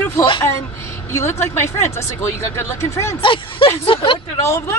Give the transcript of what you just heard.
Beautiful, and you look like my friends. I was like, well, you got good looking friends. So I looked at all of them.